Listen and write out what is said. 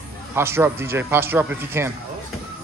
Posture up, DJ. Posture up if you can.